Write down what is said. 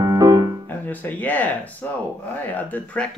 And you say, yeah, so I did practice.